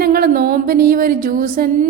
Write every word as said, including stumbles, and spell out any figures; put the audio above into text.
ഞങ്ങൾ നോമ്പിന് ഈ ഒരു ജ്യൂസ് തന്നെ.